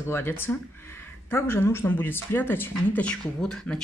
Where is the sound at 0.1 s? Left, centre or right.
Centre.